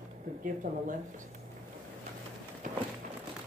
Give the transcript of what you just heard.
The gift on the left.